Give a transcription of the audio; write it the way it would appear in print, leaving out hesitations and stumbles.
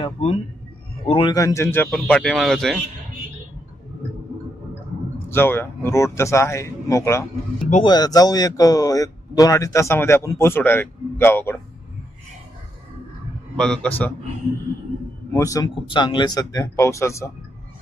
आपण उरुळी कांचनच्या पण पाठीमागच आहे. जाऊया, रोड तसा आहे मोकळा, बघूया, जाऊ. एक एक 2-2.5 तासामध्ये आपण पोहोचू डायरेक्ट गावाकडं. बघा कसं मोसम खूप चांगलं आहे सध्या पावसाचा.